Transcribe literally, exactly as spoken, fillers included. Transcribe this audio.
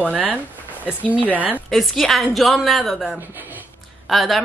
کنن، اسکی می‌رن، اسکی انجام ندادم. در.